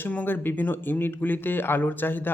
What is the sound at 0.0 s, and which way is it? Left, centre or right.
Speech, left.